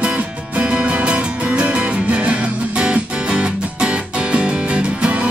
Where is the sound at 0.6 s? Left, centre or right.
Centre.